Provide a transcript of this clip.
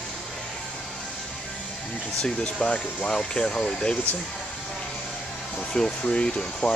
You can see this bike at Wildcat Harley-Davidson, or feel free to inquire.